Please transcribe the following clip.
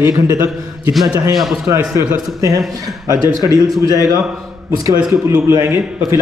1 घंटे तक, जितना चाहें आप उसका इस रख सकते हैं। और जब इसका डीजल सूख जाएगा उसके बाद इसके ऊपर लूप लगाएंगे। पर फिलहाल।